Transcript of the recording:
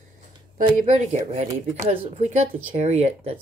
But you better get ready because we got the Chariot that's